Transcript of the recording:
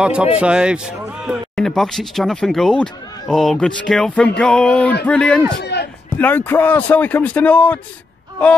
Top saves. In the box, it's Jonathan Gould. Oh, good skill from Gould. Brilliant. Low cross. Oh, here comes the North.